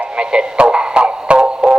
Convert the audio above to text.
ไม่ใช่โตต้องโตโอ